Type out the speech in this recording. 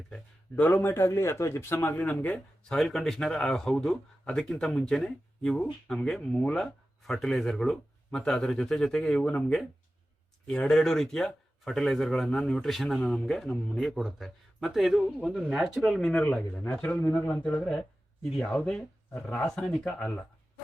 Dolomite ಆಗಲಿ ಅಥವಾ gypsum ಆಗಲಿ ನಮಗೆ ಸಾಯಿಲ್ ಕಂಡೀಷನರ್ ಹೌದು. ಅದಕ್ಕಿಂತ ಮುಂಚೆನೇ ಇವು ನಮಗೆ ಮೂಲ ಫರ್ಟಿಲೈಸರ್ಗಳು. ಮತ್ತು ಅದರ ಜೊತೆ ಜೊತೆಗೆ ಇವು ನಮಗೆ ಎರಡೆರಡು ರೀತಿಯ ಫರ್ಟಿಲೈಸರ್ಗಳನ್ನು, ನ್ಯೂಟ್ರಿಷನನ್ನು ನಮಗೆ ನಮ್ಮ ಮನೆಗೆ ಕೊಡುತ್ತೆ. ಮತ್ತು ಇದು ಒಂದು ನ್ಯಾಚುರಲ್ ಮಿನರಲ್ ಆಗಿದೆ. ನ್ಯಾಚುರಲ್ ಮಿನರಲ್ ಅಂತ ಹೇಳಿದ್ರೆ ಇದು ಯಾವುದೇ ರಾಸಾಯನಿಕ ಅಲ್ಲ.